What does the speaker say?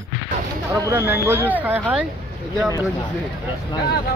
আৰু পুৰা মেংগ' জুচ খাই খাই এতিয়া।